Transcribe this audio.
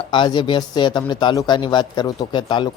આ જે ભેંસ છે, તમને તાલુકાની વાત કરું તો કે તાલુકો.